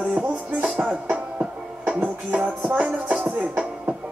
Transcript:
Die ruft mich an. Nokia 8210.